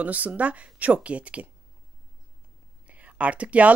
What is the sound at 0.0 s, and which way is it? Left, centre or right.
Speech, right.